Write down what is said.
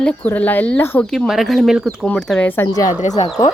ಕೂರಲ್ಲ, ಎಲ್ಲ ಹೋಗಿ ಮರಗಳ ಮೇಲೆ ಕುತ್ಕೊಂಡ್ಬಿಡ್ತವೆ ಸಂಜೆ ಆದರೆ ಸಾಕು.